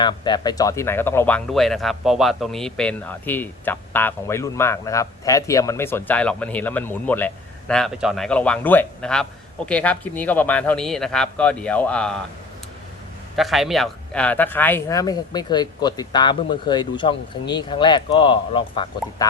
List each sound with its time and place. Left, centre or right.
0.0 s speech: centre
13.3 s speech: centre; by 19.3 s left